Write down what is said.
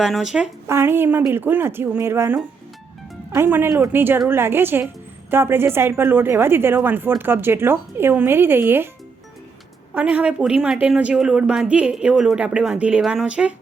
છે. પાણી એમાં બિલકુલ નથી ઉમેરવાનું. અહીં મને લોટની જરૂર લાગે છે, તો આપણે જે સાઈડ પર લોટ રહેવા દીધેલો 1/4 કપ જેટલો, એ ઉમેરી દઈએ. અને હવે પૂરી માટેનો જેવો લોટ બાંધીએ એવો લોટ આપણે બાંધી લેવાનો છે.